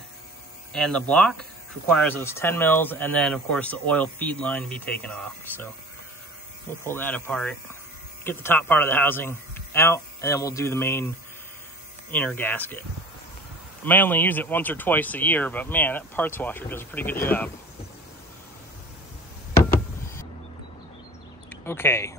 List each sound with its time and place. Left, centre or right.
0.7 s speech: centre
6.8 s a man's voice: centre
13.8 s speech: centre
21.5 s speech: centre